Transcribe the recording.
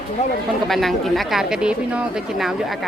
คนก็มานั่งกินอากาศก็ดีพี่น้องแต่กินหนาวอยู่อากาศ